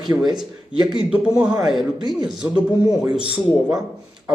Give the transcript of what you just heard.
Фахівець, який допомагає людині за допомогою слова.